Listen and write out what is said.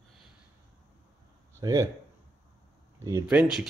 So yeah, the Adventure